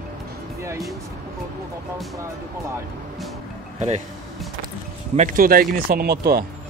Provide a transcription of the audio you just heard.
E aí você tem que procurar outro local pra decolagem. Pera aí. Como é que tu dá a ignição no motor?